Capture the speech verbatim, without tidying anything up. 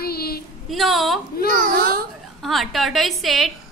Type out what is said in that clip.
No. No. हां, tortoise said.